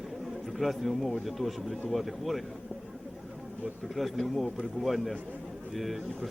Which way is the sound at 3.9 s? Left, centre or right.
Centre.